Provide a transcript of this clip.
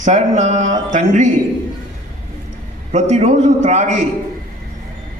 Sir, నా తండ్రి ప్రతిరోజు త్రాగి.